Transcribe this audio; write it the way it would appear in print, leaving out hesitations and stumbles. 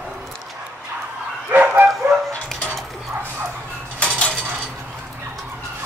(no speech)